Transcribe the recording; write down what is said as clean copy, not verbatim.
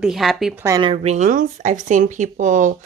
The Happy Planner rings. I've seen people